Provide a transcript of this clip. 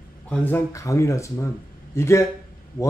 관상강이라지만 이게.